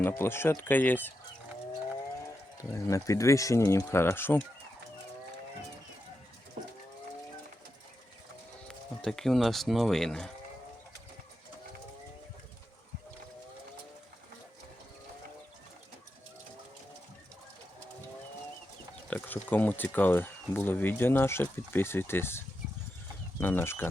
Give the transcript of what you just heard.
На площадка є. На підвищенні їм хорошо. Отакі у нас новини. Так що, кому цікаве було відео наше, підписуйтесь на наш канал.